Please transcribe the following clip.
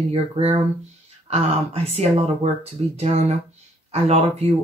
Your ground. I see a lot of work to be done. A lot of you